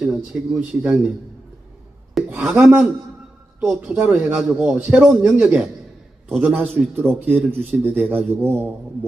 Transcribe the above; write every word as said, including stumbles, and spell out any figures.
최기문 시장님, 과감한 또 투자로 해가지고 새로운 영역에 도전할 수 있도록 기회를 주신 데 대해 가지고.